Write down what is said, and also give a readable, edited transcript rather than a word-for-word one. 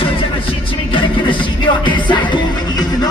시침이 가리키는 12월 1살 꿈이 있는.